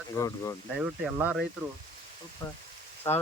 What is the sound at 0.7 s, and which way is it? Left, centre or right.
Speech, centre.